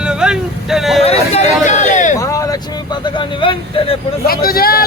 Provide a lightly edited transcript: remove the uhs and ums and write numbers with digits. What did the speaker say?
వెంటనే మహాలక్ష్మి పథకాన్ని వెంటనే పునఃసమీక్షించాలి.